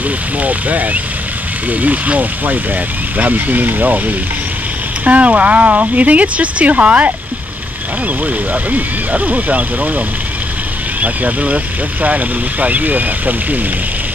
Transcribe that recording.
Little small bass, little really small striped bass. I haven't seen any at all, really. Oh, wow. You think it's just too hot? I don't know what it is. I don't know what's down there. I don't know. Like I've been on this side, I've been on this side here. I haven't seen any.